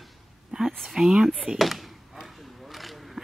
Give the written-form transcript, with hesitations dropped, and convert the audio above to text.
That's fancy.